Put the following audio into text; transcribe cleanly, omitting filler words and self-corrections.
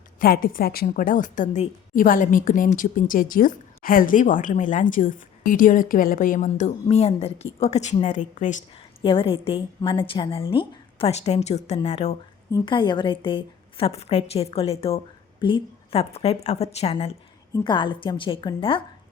Satisfaction కూడా వస్తుంది. ఇవాళ మీకు నేను చూపించే juice healthy water melon juice. వీడియోలోకి వెళ్ళబోయే ముందు మీ అందరికీ ఒక చిన్న రిక్వెస్ట్. ఎవరైతే మన ఛానల్ని ఫస్ట్ టైం చూస్తున్నారో, ఇంకా ఎవరైతే subscribe చేసుకోలేదో, please subscribe our channel. ఇంకా ఆలస్యం చేయకుండా.